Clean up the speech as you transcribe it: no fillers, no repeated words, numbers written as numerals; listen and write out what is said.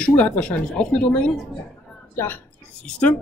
Schule hat wahrscheinlich auch eine Domain. Ja. Siehst du?